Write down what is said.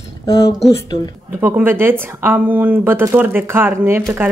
gustul. După cum vedeți, am un bătător de carne pe care